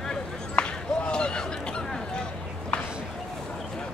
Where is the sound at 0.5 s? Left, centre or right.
Left.